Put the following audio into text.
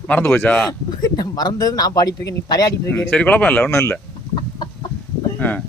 மறந்து போச்சா? நான் மறந்தது நான் பாடிட்டு இருக்கேன், நீ தலையாடிட்டு இருக்கேன். சரி, குழப்பம் இல்லை, ஒன்றும் இல்லை.